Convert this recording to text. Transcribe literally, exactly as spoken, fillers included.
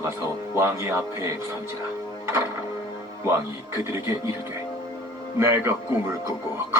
가서 왕의 앞에 선지라. 왕이 그들에게 이르되 내가 꿈을 꾸고.